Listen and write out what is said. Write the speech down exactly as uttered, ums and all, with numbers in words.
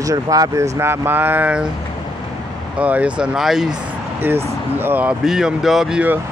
The pop is not mine. Uh, it's a nice, it's a B M W.